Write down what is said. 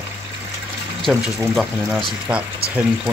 Temperature's warmed up in here now, it's about 10.